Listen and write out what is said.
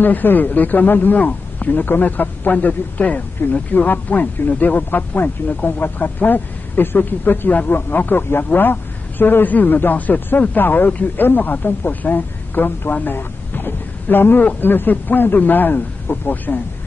Effet, les commandements, tu ne commettras point d'adultère, tu ne tueras point, tu ne déroberas point, tu ne convoiteras point, et ce qu'il peut y avoir, encore y avoir, se résume dans cette seule parole, tu aimeras ton prochain comme toi-même. L'amour ne fait point de mal au prochain.